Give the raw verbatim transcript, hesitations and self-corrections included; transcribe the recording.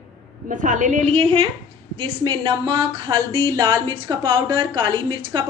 मसाले ले लिए हैं, जिसमें नमक, हल्दी, लाल मिर्च का पाउडर, काली मिर्च का।